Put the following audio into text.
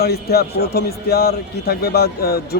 ইশতেহার, প্রথম ইশতেহার কি থাকবে বা?